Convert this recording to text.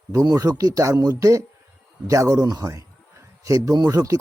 ব্রহ্মশক্তি তার মধ্যে জাগরণ হয়। সেই ব্রহ্মশক্তি।